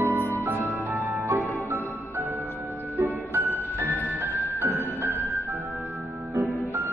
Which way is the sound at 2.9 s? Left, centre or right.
Right.